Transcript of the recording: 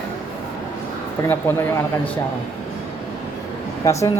Pag napuno yung alkansya ko. Kaso